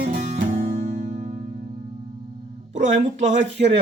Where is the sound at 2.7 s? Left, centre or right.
Right.